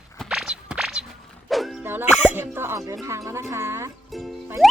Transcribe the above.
เดี๋ยวเราก็เตรียมตัวออกเดินทางแล้วนะคะ ไป